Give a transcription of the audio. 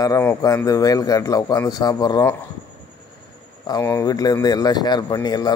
நேரம் உட்காந்து வயல் காட்டில் உட்காந்து சாப்பிட்றோம். அவங்கவுங்க வீட்டில் இருந்து எல்லாம் ஷேர் பண்ணி எல்லோரும்.